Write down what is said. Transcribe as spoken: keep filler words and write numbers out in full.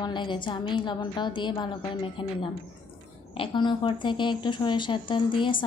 লেগেছে, আমি লবণটাও দিয়ে ভালো করে মেখে নিলাম। এখন উপর থেকে একটু সরিষার তেল দিয়ে।